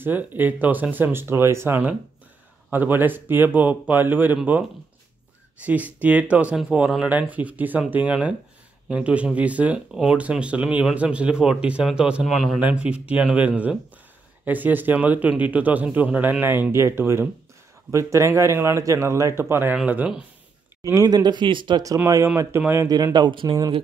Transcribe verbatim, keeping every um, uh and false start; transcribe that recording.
Eight thousand semester wise ആണ്. അതുപോലെ S P A ഭോപ്പാലിൽ വരുമ്പോൾ sixty eight thousand four hundred and fifty something ആണ് tuition fees odd സെമിസ്റ്ററിലും. Even സെമിസ്റ്ററിൽ forty seven thousand one hundred and fifty ആണ് വരുന്നത്. S C S T ആകുമ്പോൾ twenty two thousand two hundred and ninety ആയിട്ട് വരും. അപ്പോൾ ഇത്രയും കാര്യങ്ങളാണ് ജനറലായിട്ട് പറയാനുള്ളത്. ഇനി ഇതിന്റെ ഫീസ് സ്ട്രക്ചറുമായോ മറ്റുമായോ എന്തെങ്കിലും ഡൗട്ട്സ് ഉണ്ടെങ്കിൽ നിങ്ങൾക്ക്.